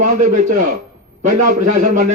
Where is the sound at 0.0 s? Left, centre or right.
Right.